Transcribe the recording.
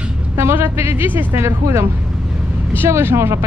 Там можно впереди сесть, наверху там еще выше можно.